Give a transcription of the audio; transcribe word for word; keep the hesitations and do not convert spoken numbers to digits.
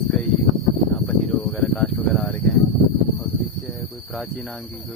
कई यहाँ पर हीरो वगैरह कास्ट वगैरह आ रखे हैं। और पीछे है कोई प्राची नाम की कोई।